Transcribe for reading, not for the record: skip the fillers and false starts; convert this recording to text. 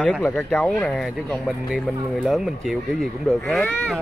Nhất là các cháu nè, chứ còn mình thì mình người lớn mình chịu kiểu gì cũng được hết.